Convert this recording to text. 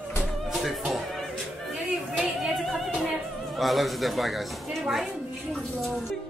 Stay full. Daddy, wait, you have to cut the All right, love you to death. Bye, guys. Daddy, why are you leaving?